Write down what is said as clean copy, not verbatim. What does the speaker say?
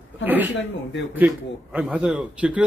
한 4시간이면 온대요. 그래서 뭐 아니 맞아요.